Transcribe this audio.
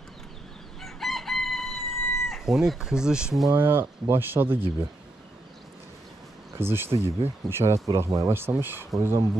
Huni kızışmaya başladı gibi. Kızıştı gibi. İşaret bırakmaya başlamış. O yüzden bu